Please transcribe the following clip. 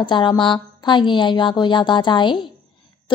ကြာတော့မှ ဖိုင်ငရံရွာကိုရောက်သွားကြတယ်။